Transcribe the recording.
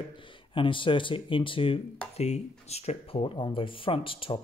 And insert it into the strip port on the front top.